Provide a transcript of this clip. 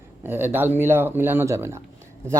দাল মিলানো যাবে না।